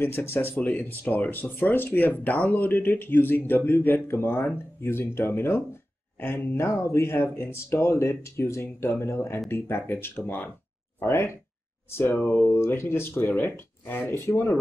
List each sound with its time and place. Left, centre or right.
0.0 s speech: left
11.1 s speech: left